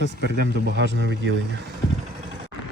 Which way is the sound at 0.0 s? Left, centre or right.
Right.